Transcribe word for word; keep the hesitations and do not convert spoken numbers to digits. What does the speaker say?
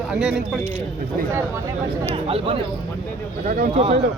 ಹಂಗೆ ನಿಂತ್ಕೊಳ್ಳಿ.